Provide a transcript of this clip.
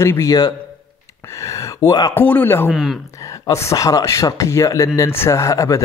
المغربية، وأقول لهم الصحراء الشرقية لن ننساها أبدا.